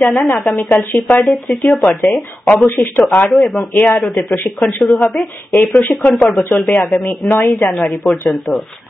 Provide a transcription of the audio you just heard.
জানান, আগামীকাল শিপার্ডের তৃতীয় পর্যায়ে অবশিষ্ট আরও এবং এআরওদের প্রশিক্ষণ শুরু হবে। এই প্রশিক্ষণ পর্ব চলবে আগামী 9 জানুয়ারি পর্যন্ত।